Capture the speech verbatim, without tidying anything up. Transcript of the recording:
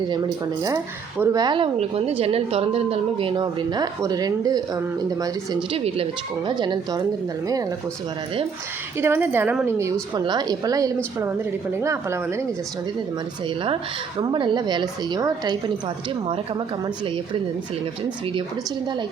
Remedy பண்ணுங்கள். ஒரு வேளை உங்களுக்கு வந்து ஜன்னல் திறந்திருந்தாலுமே வேணும் அப்படின்னா ஒரு ரெண்டு இந்த மாதிரி செஞ்சுட்டு வீட்டில் வச்சுக்கோங்க. ஜன்னல் திறந்திருந்தாலுமே நல்லா கொசு வராது. இதை வந்து தினமும் நீங்கள் யூஸ் பண்ணலாம். எப்போல்லாம் எலுமிச்சை பழம் வந்து ரெடி பண்ணுறீங்களோ அப்போல்லாம் வந்து நீங்கள் ஜஸ்ட் வந்து இந்த மாதிரி செய்யலாம். ரொம்ப நல்லா வேலை செய்யும். ட்ரை பண்ணி பார்த்துட்டு மறக்காமல் கமெண்ட்ஸில் எப்படி இருந்ததுன்னு சொல்லுங்கள் ஃப்ரெண்ட்ஸ். வீடியோ பிடிச்சிருந்தா லைக்.